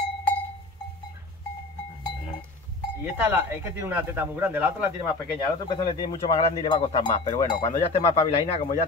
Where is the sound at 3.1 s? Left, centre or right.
Centre.